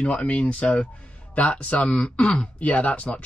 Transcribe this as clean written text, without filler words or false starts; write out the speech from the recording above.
You know what I mean? So that's, yeah, that's not